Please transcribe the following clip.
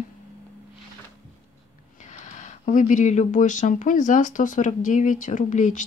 Выбери любой шампунь за 149 рублей.